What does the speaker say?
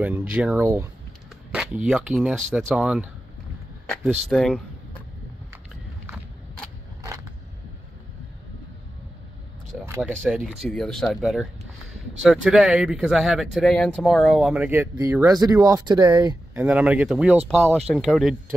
And general yuckiness that's on this thing. So like I said, you can see the other side better. So today, because I have it today and tomorrow, I'm gonna get the residue off today, and then I'm gonna get the wheels polished and coated.